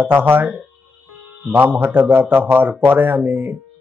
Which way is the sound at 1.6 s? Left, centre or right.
Right.